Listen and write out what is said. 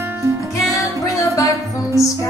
I can't bring her back from the sky.